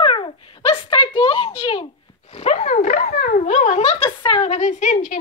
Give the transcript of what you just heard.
Let's start the engine. Oh, I love the sound of this engine.